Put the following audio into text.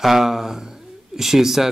She said.